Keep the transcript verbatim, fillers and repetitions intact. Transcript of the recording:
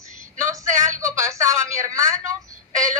No sé, algo pasaba. Mi hermano, el